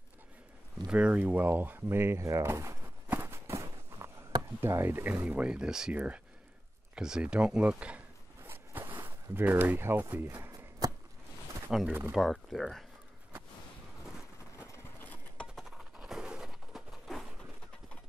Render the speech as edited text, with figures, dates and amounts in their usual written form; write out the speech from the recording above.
Very well may have died anyway this year, because they don't look very healthy under the bark there.